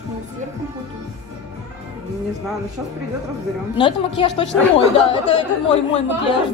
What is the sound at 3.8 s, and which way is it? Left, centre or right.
Speech, centre.